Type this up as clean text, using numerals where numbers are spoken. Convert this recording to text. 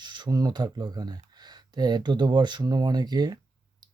শূন্য থাকলো এখানে। তো এ টু the পাওয়ার শূন্য মানে কি?